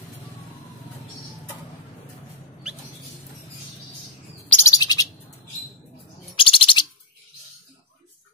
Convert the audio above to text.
(no speech)